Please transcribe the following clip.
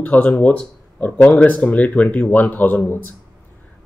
Votes और कांग्रेस को मिले 21,000 वोट्स।